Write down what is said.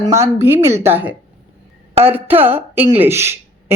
सम्मान भी मिलता है. अर्थ इंग्लिश.